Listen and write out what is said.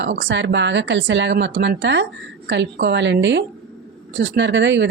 ఒకసారి బాగా కలిసేలాగా మొత్తం అంతా కలుపుకోవాలండి. చూస్తున్నారు కదా, ఈ